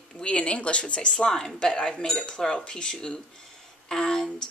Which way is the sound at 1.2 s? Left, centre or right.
Centre.